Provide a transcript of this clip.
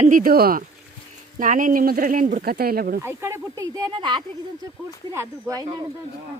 ಅಂದಿದ್ದು ನಾನೇ ನಿಮ್ಮದ್ರಲ್ಲಿ ಏನು ಬಿಡ್ಕತಾ ಇಲ್ಲ ಬಿಡು. ಈ ಕಡೆ ಬಿಟ್ಟು ಇದೇನ ರಾತ್ರಿಗೆ ಇದೊಂಚೂರು ಕೂರಿಸ್ತೀನಿ, ಅದು ಗೋವಿಂದಣ್ಣದ.